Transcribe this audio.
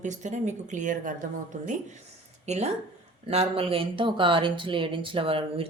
చూపిస్తేనే మీకు క్లియర్గా అర్థమవుతుంది. ఇలా నార్మల్గా ఎంత ఒక 6 ఇంచులు 7 ఇంచుల వరకు.